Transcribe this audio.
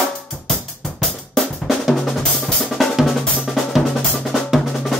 (no speech)